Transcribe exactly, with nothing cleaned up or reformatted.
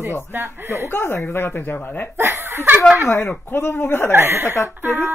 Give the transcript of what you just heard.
でした。で、お母さんが戦ってんちゃうからね。一番前の子供がだから戦ってる。